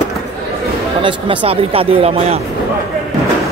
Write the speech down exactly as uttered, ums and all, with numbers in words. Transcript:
Pra nós começar a brincadeira amanhã.